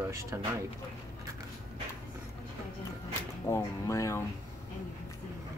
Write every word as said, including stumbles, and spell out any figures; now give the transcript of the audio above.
Rush tonight. Oh man.